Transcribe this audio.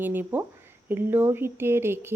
নেব। লো হিটে রেখে।